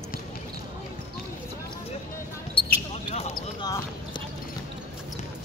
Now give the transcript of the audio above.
我比較好啊嘛。